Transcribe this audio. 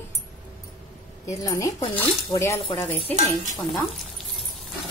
దీనిలోనే కొన్ని వడియాలు కూడా వేసి వేయించుకుందాం.